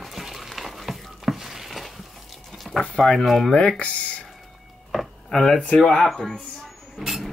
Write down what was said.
A final mix, and let's see what happens.